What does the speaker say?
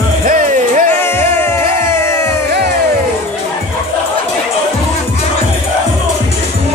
Hey, hey, hey, hey!